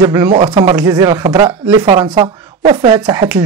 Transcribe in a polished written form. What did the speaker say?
المؤتمر الجزيرة الخضراء لفرنسا وفتحت.